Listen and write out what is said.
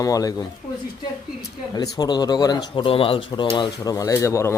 আসসালামু আলাইকুম। খালি ছোট ছোট করেন, ছোট মাল ছোট মাল ছোট মাল। এই যে বড়।